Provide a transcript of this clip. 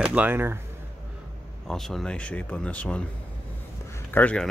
Headliner, also in nice shape on this one. Car's got a